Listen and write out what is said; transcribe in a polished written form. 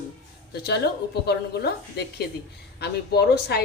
তো চলো উপকরণগুলো দেখিয়ে দিই। আমি বড় সাইজ।